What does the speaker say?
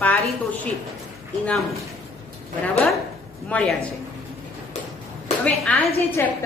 પારિતોષિક ઇનામો, બરાબર, મળ્યા છે. હવે આ જે ચેપ્ટર